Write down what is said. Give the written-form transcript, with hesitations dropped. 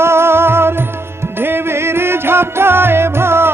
ঢেউয়ের ঝাপটায়।